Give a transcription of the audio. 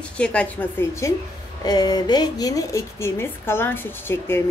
Çiçek açması için ve yeni ektiğimiz kalanço çiçeklerimiz.